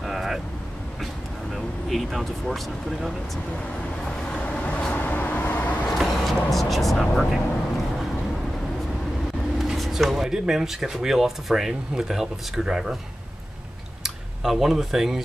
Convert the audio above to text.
I don't know, 80 pounds of force I'm putting on it, something like that. It's just not working. So I did manage to get the wheel off the frame with the help of a screwdriver. One of the things